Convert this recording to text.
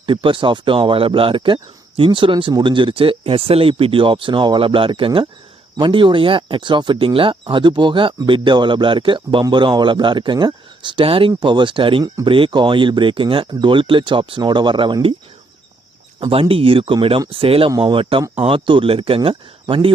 Tipper சாஃப்ட்டும் அவைலபிளாக இருக்குது. Insurance முடிஞ்சிருச்சு. எஸ்எல்ஐபிடி ஆப்ஷனும் அவைலபிளாக இருக்குங்க. வண்டியுடைய எக்ஸ்ட்ரா ஃபிட்டிங்கில் அது போக பெட் அவைலபிளாக இருக்குது. பம்பரும் அவைலபிளாக இருக்குங்க. Steering power steering, brake oil பிரேக்குங்க. Dual clutch ஆப்ஷனோட வர்ற வண்டி. வண்டி இருக்கும் இடம் சேலம் மாவட்டம் ஆத்தூரில் இருக்குங்க. வண்டி.